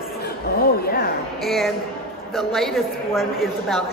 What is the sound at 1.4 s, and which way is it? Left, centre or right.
A woman's voice, centre.